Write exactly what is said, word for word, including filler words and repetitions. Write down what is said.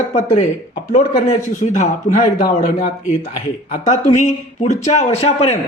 कागदपत्रे अपलोड करण्याची सुविधा पुन्हा एकदा वाढवण्यात येत आहे. आता तुम्ही पुढच्या वर्षापर्यंत.